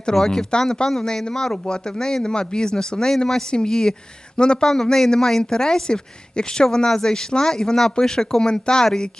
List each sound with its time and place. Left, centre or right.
0.0 s speech: centre